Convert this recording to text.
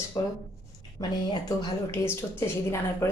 করো, মানে এত ভালো টেস্ট হচ্ছে সেদিন আনার পরে।